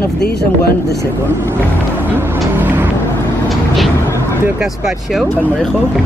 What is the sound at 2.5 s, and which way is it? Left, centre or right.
Vehicle, right.